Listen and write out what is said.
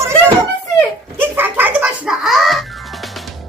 Ne bebesi? Git sen kendi başına. Aa!